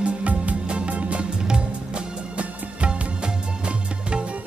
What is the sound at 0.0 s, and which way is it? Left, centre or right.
Music, right.